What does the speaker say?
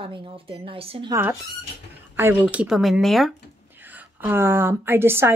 Coming off, they're nice and hot. I will keep them in there. I decided.